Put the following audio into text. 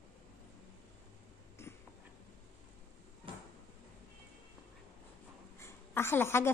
أحلى حاجة.